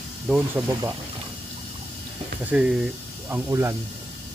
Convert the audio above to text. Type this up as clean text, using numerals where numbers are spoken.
Doon sa baba. Kasi ang ulan.